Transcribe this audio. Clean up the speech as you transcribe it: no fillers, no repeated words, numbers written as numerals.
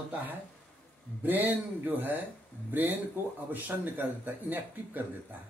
होता है, ब्रेन जो है, ब्रेन को अवसन्न कर देता है, इनएक्टिव कर देता है।